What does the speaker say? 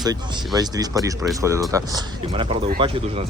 Весь движ Париж происходит тут. І в мене, правда, укачує дуже на.